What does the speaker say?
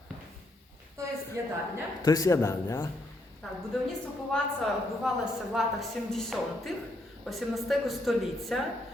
To jest jadalnia. To jest jadalnia. Tak, budownictwo pałacu odbywało się w latach 70. XVIII stulecia.